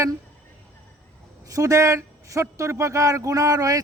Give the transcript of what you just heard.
সুদের 70 প্রকার গুনাহ রয়েছে।